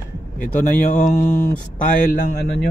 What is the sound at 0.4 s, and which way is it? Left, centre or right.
A man's voice, left.